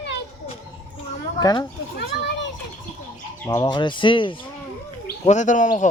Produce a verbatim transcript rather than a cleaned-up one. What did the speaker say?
কেন মামা ঘরে এসেছিস? কোথায় তোর মামা ঘর?